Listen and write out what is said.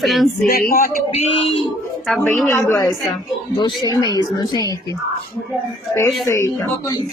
Franzi. Tá bem lindo essa. Gostei mesmo, gente. Perfeita.